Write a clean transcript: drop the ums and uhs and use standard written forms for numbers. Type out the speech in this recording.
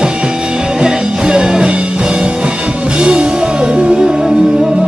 It's true.